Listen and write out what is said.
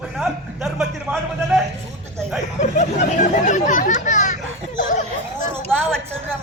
தர்மத்தில் வாழ்வதல்ல. சூட்டு கை. ஒரு 100 ரூபாய் வச்சிருந்த.